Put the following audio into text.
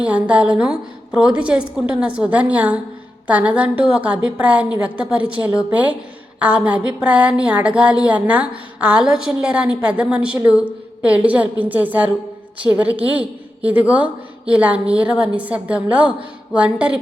అందాలను ప్రోధి చేసుకుంటున్న సుధన్య తనదంటూ ఒక అభిప్రాయాన్ని వ్యక్తపరిచేలోపే ఆమె అభిప్రాయాన్ని అడగాలి అన్న ఆలోచనలే రాని పెద్ద మనుషులు పెళ్లి జరిపించేశారు. చివరికి ఇదిగో ఇలా నీరవ నిశ్శబ్దంలో ఒంటరి.